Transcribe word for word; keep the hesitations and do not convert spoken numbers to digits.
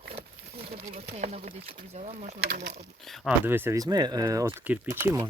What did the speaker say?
Я забула, це я на водичку взяла, можна було. А, дивися, візьми е, от кирпичі, можна.